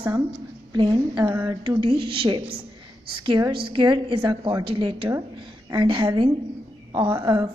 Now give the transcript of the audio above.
Some plane 2D shapes. Square is a quadrilateral and having